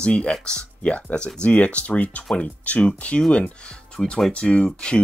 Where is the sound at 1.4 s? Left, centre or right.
Left.